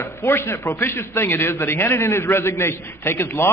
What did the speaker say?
A fortunate, propitious thing it is that he handed in his resignation. Take as long